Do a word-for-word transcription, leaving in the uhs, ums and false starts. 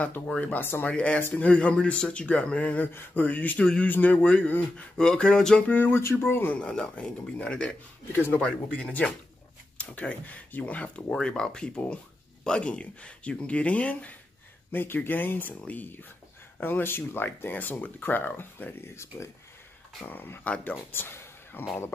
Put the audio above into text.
Have to worry about somebody asking, hey, how many sets you got, man? Uh, you still using that weight? Uh, uh, can I jump in with you, bro? No, no, no, ain't gonna be none of that because nobody will be in the gym. Okay? You won't have to worry about people bugging you. You can get in, make your gains, and leave. Unless you like dancing with the crowd, that is. But um, I don't. I'm all about